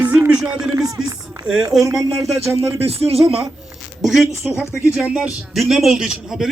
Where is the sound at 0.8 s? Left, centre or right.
Right.